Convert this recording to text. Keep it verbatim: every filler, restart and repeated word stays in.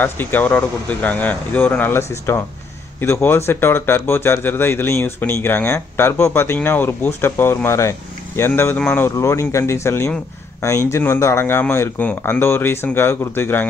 Plastic கவரோட கொடுத்துருக்காங்க. இது ஒரு நல்ல சிஸ்டம். இது ஹோல் செட்டோட டர்போ சார்ஜர் தான் இதுலேயும் யூஸ் பண்ணிக்கிறாங்க. டர்போ பார்த்தீங்கன்னா ஒரு boost up power மாதிரி எந்த விதமான ஒரு லோடிங் கண்டிஷன்லையும் இன்ஜின் வந்து அடங்காமல் இருக்கும். அந்த ஒரு ரீசனுக்காக கொடுத்துருக்குறாங்க.